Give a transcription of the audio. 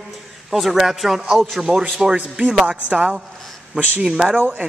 Those are wrapped around Ultra Motorsports beadlock style machine metal and